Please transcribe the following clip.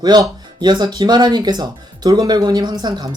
고요. 이어서 김아라님께서 돌곰별곰님 항상